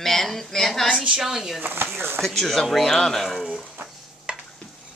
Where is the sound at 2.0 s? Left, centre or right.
Right.